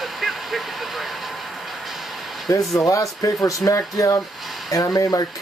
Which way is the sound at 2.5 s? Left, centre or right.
Left.